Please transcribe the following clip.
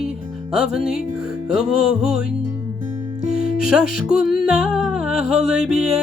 А в них вогонь, шашку на голові.